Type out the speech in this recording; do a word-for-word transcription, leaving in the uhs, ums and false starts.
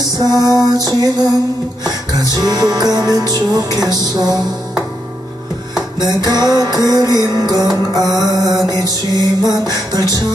사진은 가지고 가면 좋겠어. 내가 그린 건 아니지만 널.